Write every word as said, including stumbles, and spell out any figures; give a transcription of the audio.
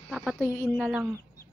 Papatuyuin na lang.